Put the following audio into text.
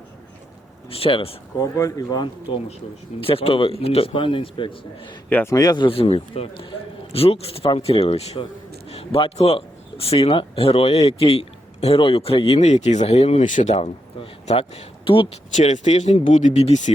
Ще раз. Кобаль Іван Томашович. Це хто ви? Муніципальна інспекція. Ясно, я зрозумів. Так. Жук Степан Кирилович. Так. Батько сина, героя, який герой України, який загинув нещодавно. Так. Так? Тут через тиждень буде BBC.